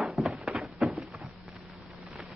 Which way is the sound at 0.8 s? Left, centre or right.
Centre.